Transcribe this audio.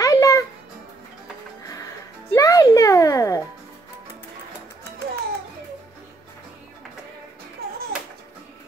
Lila! Lila!